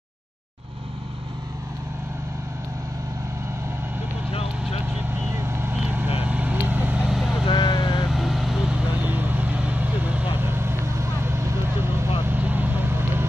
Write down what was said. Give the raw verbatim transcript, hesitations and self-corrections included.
这目前我们全区第一第一台，这台都比较有智能化的，这个智能化的。